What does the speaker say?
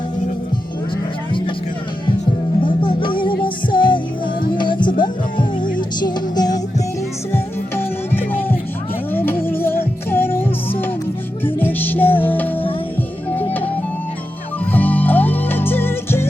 Baba bir masal anlat bana, içinde denizle balıklar, yağmurla kar olsun, güneşle ay. Anlatırken.